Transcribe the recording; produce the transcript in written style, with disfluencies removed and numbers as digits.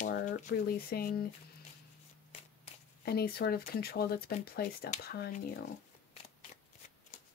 or releasing any sort of control that's been placed upon you.